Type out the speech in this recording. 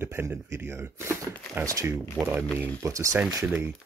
Independent video as to what I mean, but essentially